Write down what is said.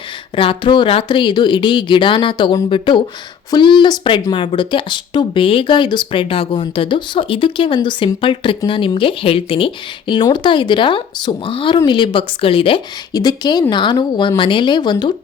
ರಾತ್ರೋರಾತ್ರಿ ಇದು ಇಡೀ ಗಿಡನ ತೊಗೊಂಡ್ಬಿಟ್ಟು ಫುಲ್ ಸ್ಪ್ರೆಡ್ ಮಾಡಿಬಿಡುತ್ತೆ. ಅಷ್ಟು ಬೇಗ ಇದು ಸ್ಪ್ರೆಡ್ ಆಗುವಂಥದ್ದು. ಸೊ ಇದಕ್ಕೆ ಒಂದು ಸಿಂಪಲ್ ಟ್ರಿಕ್ನ ನಿಮಗೆ ಹೇಳ್ತೀನಿ. ಇಲ್ಲಿ ನೋಡ್ತಾ ಇದ್ದೀರಾ, ಸುಮಾರು ಮಿಲಿ ಬಗ್ಸ್ಗಳಿದೆ. ಇದಕ್ಕೆ ನಾನು ಮನೆಯಲ್ಲೇ ಒಂದು